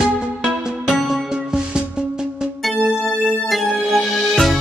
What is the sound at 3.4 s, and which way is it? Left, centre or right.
Music, centre.